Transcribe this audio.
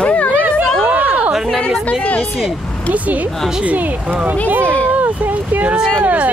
Her name is Nishi. Nishi? Nishi. Oh, thank you. よろしくお願いします。